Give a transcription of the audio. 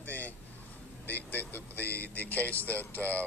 The case that